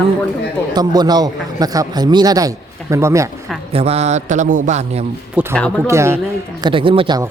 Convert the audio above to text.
ตำบลทุ่งโป่ง ตำบลเรานะครับให้มีรายได้แม่นบ่แม่ ค่ะ แต่ว่าแต่ละหมู่บ้านเนี่ยผู้เฒ่า ก็เอามา ผู้แก่ ร่วมนี้เลยจ้ะ ก็ได้เงินมาจาก